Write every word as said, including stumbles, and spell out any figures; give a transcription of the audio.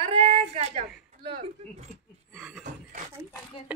अरे गजब लो।